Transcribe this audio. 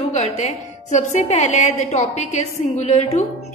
करते हैं। सबसे पहले the topic is singular to.